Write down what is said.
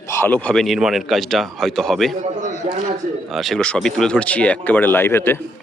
ভালোভাবে নির্মাণের কাজটা হয়তো হবে। আর সেগুলো সবই তুলে ধরছি একেবারে লাইভেতে।